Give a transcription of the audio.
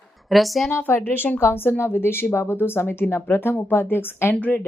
રશિયાના ફેડરેશન કાઉન્સિલના વિદેશી બાબતો સમિતિના પ્રથમ ઉપાધ્યક્ષ એન્ડ્રે.